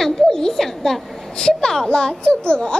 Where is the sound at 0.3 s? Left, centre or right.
Centre.